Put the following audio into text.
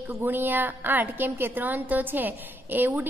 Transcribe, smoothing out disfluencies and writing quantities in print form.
ગુણ્યા 8, કેમ કે 3 તો છે એ ઉડી.